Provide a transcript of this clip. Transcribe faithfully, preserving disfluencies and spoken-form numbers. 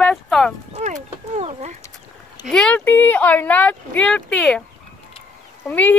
Question. Uy, mura. Guilty or not guilty? Humihingi.